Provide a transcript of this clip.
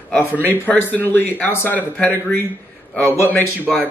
For me personally, outside of the pedigree, what makes you buy a